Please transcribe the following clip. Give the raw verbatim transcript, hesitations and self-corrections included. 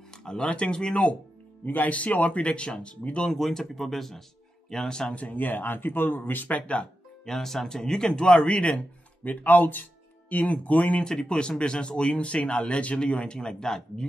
A lot of things we know. You guys see our predictions. We don't go into people's business. You understand what I'm saying? Yeah, and people respect that. You understand what I'm saying? You can do a reading without him going into the person business or him saying allegedly or anything like that. You